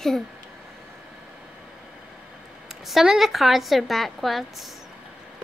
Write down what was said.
Some of the cards are backwards.